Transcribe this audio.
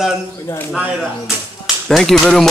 Naira. Thank you very much.